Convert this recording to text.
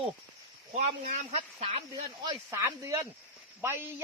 ความงามครับ3 เดือน อ้อย3 เดือน ใบ